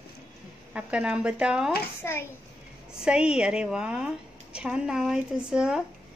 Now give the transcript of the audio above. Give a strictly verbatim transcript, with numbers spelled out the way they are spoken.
आपका नाम बताओ. सई. सई, अरे वा, छान नाव आहे तुझं.